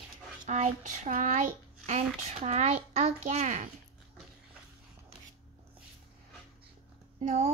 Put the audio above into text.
I try and try again. No.